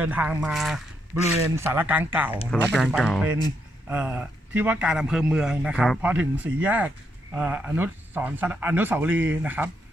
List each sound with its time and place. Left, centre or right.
0.0 s a man's voice: centre